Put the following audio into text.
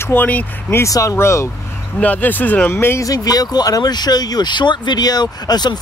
20 Nissan Rogue. Now this is an amazing vehicle, and I'm going to show you a short video of some